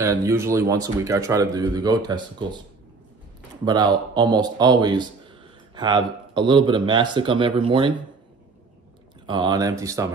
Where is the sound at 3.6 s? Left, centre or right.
Centre.